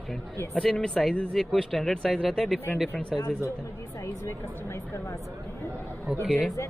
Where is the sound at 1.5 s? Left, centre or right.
Centre.